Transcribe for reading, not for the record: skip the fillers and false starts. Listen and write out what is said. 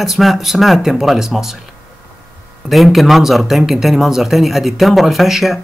اسمها ال temporalis muscle. ده يمكن منظر، ده يمكن تاني منظر تاني. ادي ال temporal fascia.